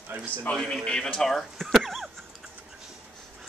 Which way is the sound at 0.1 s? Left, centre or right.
Right.